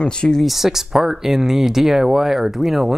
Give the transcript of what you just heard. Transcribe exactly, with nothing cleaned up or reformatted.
To the sixth part in the D I Y Arduino.